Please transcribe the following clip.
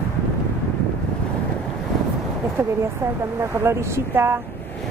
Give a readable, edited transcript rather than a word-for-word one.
Esto quería hacer, caminar por la orillita.